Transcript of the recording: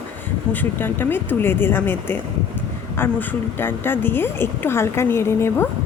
মুসুর ডালটা আমি তুলে দিলাম এতে। আর মুসুর ডালটা দিয়ে একটু হালকা নেড়ে নেব।